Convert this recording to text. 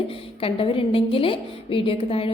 കണ്ടവരുണ്ടെങ്കിൽ വീഡിയോക്ക് താഴെ.